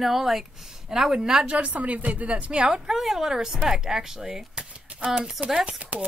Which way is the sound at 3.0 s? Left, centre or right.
Centre.